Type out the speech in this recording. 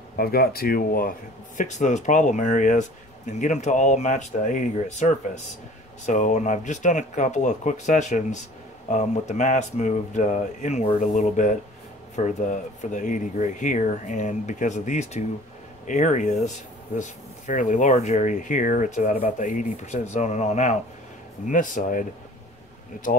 I've got to fix those problem areas and get them to all match the 80 grit surface. So, and I've just done a couple of quick sessions with the mass moved inward a little bit for the 80 grit here, and because of these two areas, this fairly large area here, it's at about the 80% zone and on out. And this side, it's all